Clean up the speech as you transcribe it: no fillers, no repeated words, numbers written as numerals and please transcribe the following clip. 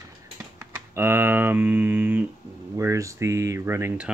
Where's the running time?